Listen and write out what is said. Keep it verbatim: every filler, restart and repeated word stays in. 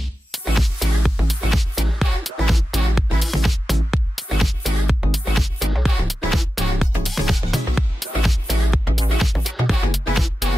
(no speech)